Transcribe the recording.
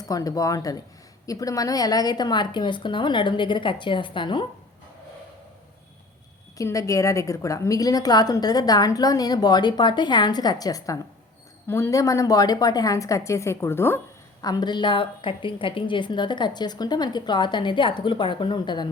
చేసుకోండి, బాగుంటుంది. ఇప్పుడు మనం ఎలాగైతే మార్కింగ్ వేసుకున్నామో నడుము దగ్గర కట్ చేస్తాను. కింద గేరా దగ్గర కూడా మిగిలిన క్లాత్ ఉంటుంది కదా, దాంట్లో నేను body part hands cut చేస్తాను. ముందే మనం body part hands cut చేసేయకూడదు. Umbrella cutting చేసిన తర్వాత కట్ చేసుకుంటే మనకి క్లాత్ అనేది అతుకులు పడకుండా ఉంటుంది.